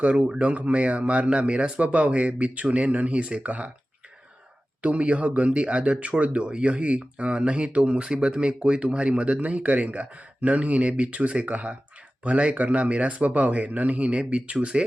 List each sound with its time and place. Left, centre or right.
0.0 s speech: right
4.8 s speech: right